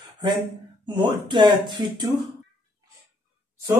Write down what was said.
When more 3 2. So.